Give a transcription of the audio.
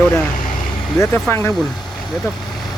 ยวนะเหลือแต่ฟังทั้งบุญเหลือแต่